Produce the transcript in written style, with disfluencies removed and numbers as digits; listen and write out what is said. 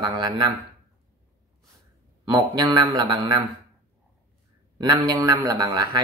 Bằng là 5. 1 nhân 5 là bằng 5. 5 nhân 5 là bằng là